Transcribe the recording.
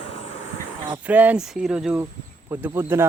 Friends, ఈరోజు పొద్దు పొద్దున.